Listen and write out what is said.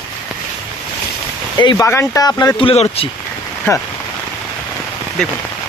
এই বাগানটা আপনাদের তুলে ধরছি। হ্যাঁ দেখুন।